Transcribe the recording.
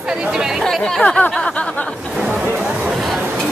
I didn't do anything.